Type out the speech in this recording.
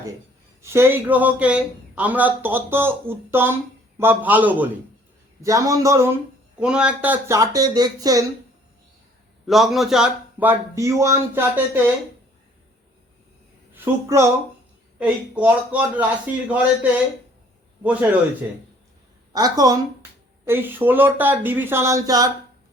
সেই গ্রহকে আমরা তত উত্তম বা ভালো বলি। যেমন ধরুন, কোনো একটা চার্টে দেখছেন লগ্ন চার্ট বা D1 চার্টেতে শুক্র এই কর্কট রাশির ঘরেতে বসে রয়েছে। এখন এই 16টা ডিভিশনাল চার্ট।